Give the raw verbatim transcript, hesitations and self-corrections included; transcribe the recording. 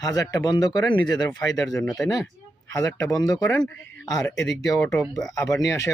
হাজারটা বন্ধ করেন নিজেদের ফায়দার জন্য, তাই না? হাজারটা বন্ধ করেন আর এদিক দিয়ে অটো আবার নিয়ে আসে।